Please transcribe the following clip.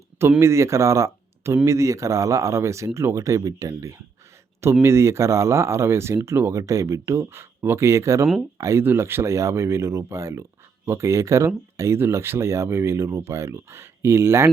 9 ఎకరాల 60 సెంట్లు ఒకటే బిట్టండి. 9 ఎకరాల 60 సెంట్లు ఒకటే బిట్టు. ఒక ఎకరము 5,50,000 రూపాయలు. ఒక ఎకరం 5,50,000 రూపాయలు. ఈ ల్యాండ్.